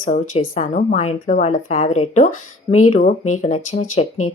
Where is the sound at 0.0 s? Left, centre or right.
Left.